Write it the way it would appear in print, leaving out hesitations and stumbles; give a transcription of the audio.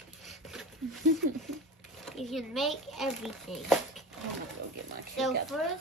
You can make everything. I'm gonna go get my cake. So first.